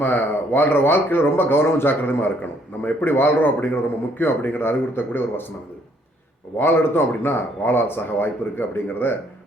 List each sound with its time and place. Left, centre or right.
0.0 s speech: left
6.6 s speech: left